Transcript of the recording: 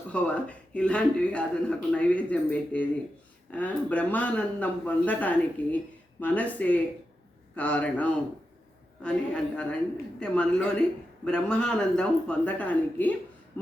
కోవా ఇలాంటివి కాదు నాకు నైవేద్యం పెట్టేది. బ్రహ్మానందం పొందటానికి మనస్సే కారణం అని అంటారు. అంటే మనలోని బ్రహ్మానందం పొందటానికి.